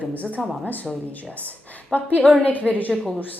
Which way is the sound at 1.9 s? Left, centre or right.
Left.